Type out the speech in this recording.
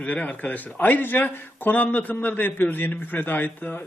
Üzere arkadaşlar. Ayrıca konu anlatımları da yapıyoruz yeni müfredata.